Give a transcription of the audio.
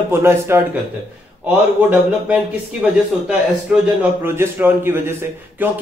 होना स्टार्ट करते हैं। और वो डेवलपमेंट किसकी वजह से होता है? एस्ट्रोजन और प्रोजेस्टेरोन की वजह से, क्योंकि।